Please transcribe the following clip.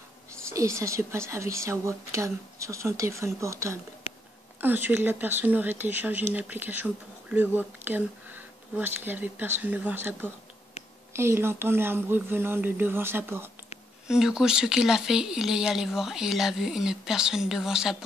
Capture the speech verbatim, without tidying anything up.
Et ça se passe avec sa webcam sur son téléphone portable. Ensuite, la personne aurait téléchargé une application pour le webcam pour voir s'il y avait personne devant sa porte. Et il entendait un bruit venant de devant sa porte. Du coup, ce qu'il a fait, il est allé voir et il a vu une personne devant sa porte.